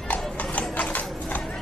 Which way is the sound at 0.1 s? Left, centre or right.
Left.